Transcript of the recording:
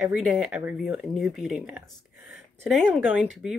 Every day I review a new beauty mask. Today I'm going to be